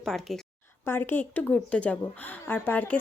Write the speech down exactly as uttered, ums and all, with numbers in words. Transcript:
পার্কে পার্কে একটু ঘুরতে যাব। আর পার্কে।